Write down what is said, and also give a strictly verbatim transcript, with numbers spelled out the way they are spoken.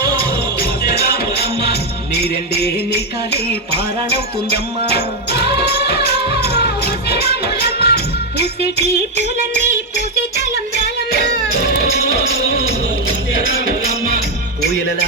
నీ రెండే నీ కాలే పారాణవుతుందమ్మా. పూసేటి పూలన్నీ పూసి తలంబ్రాలమ్మా. కోయలలా.